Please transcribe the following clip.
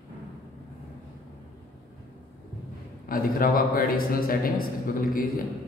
दिख रहा होगा आपको एडिशनल सेटिंग्स, इस पर क्लिक कीजिए।